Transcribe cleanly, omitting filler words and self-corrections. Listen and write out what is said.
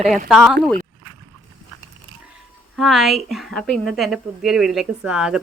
താന്നു പോയി. ഹായ്, അപ്പോൾ ഇന്നത്തെ എന്റെ പുതിയൊരു വീഡിയോയിലേക്ക് സ്വാഗതം.